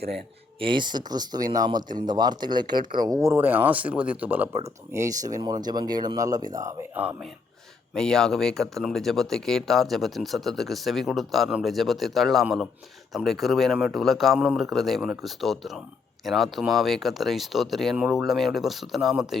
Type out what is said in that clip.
இயேசு கிறிஸ்துவின் நாமத்தில் இந்த வார்த்தைகளை கேட்கிற ஒவ்வொருவரையும் ஆசீர்வதித்து பலப்படுத்தும். இயேசுவின் மூலம் ஜெபங்கேளும் நல்ல பிதாவே, ஆமென். மெய்யாகவே கர்த்தர் நம்முடைய ஜெபத்தை கேட்டார், ஜெபத்தின் சத்தத்துக்கு செவி கொடுத்தார். நம்முடைய ஜெபத்தை தள்ளாமலும் தம்முடைய கிருபையை நம்மை விட்டு விலக்காமலும் இருக்கிற தேவனுக்கு ஸ்தோத்திரம். என் ஆத்துமாவே கர்த்தரை ஸ்தோத்திரி, என் முழு உள்ளமே அவருடைய பரிசுத்த நாமத்தை.